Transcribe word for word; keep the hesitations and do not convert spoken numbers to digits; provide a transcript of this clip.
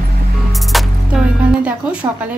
তো এখানে দেখো সকালে।